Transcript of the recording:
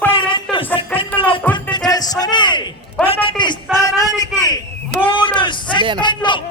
32 సెకండ్లు పూర్తి చేసుకుని మొదటి స్థానానికి 3 సెకండ్లు.